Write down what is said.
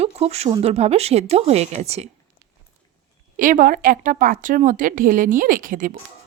খুব সুন্দরভাবে সেদ্ধ হয়ে গেছে। এবার একটা পাত্রের মধ্যে ঢেলে নিয়ে রেখে দেব।